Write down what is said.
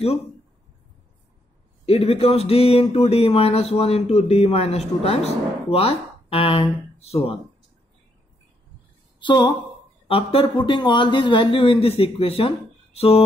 Cube, it becomes d into d minus 1 into d minus 2 times y and so on. So after putting all these value in this equation, so